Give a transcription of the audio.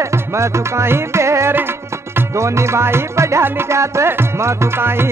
म सुकाई बेर, दोनी भाई पढ़ा लिखा म सुकाई।